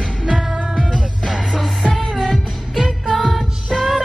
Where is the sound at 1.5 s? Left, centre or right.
Centre.